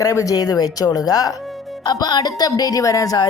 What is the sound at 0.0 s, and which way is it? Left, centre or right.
Speech, left.